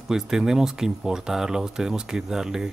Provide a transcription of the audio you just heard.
Pues tenemos que importarlos, tenemos que darle.